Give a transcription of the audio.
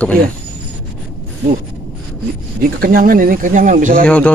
Iya. Dia kekenyangan ini, kekenyangan bisa lari. Iya, udah.